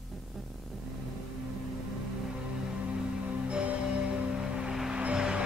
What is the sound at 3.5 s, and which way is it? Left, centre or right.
Music, centre.